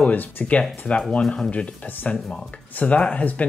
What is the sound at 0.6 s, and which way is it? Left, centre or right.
Speech, left.